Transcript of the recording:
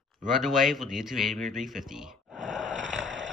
Run away from the YouTube Animator 350.